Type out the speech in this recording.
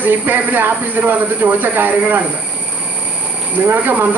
CPIM-ന്റെ ഓഫീസിൽ വന്നിട്ട് ചോദിച്ച കാര്യങ്ങളാണിത്. നിങ്ങൾക്ക്.